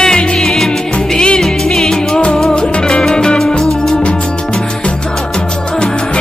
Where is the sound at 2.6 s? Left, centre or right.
Left.